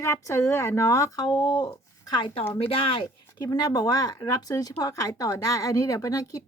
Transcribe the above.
รับซื้ออะเนาะเขา ขายต่อไม่ได้ ที่ป้านาบอกว่ารับซื้อเฉพาะขายต่อได้ อันนี้เดี๋ยวป้านาคิด